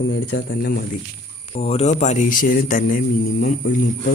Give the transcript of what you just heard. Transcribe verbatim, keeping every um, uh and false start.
മേടിച്ചാൽ തന്നെ മതി. ഓരോ പരീക്ഷയിലും തന്നെ മിനിമം ഒരു മുപ്പത്.